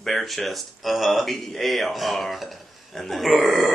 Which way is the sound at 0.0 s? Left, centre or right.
Centre.